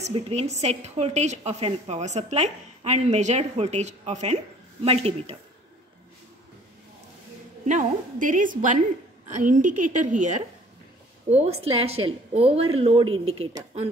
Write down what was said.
Between set voltage of an power supply and measured voltage of an multimeter. Now there is one indicator here, O/L, overload indicator. On